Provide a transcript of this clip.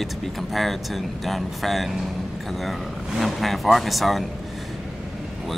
To be compared to Darren McFadden, because him playing for Arkansas.